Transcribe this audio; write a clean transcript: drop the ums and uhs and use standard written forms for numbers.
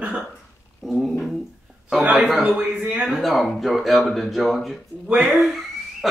Mm-hmm. So oh, now you from Louisiana? No, I'm Elberton, Georgia. Where?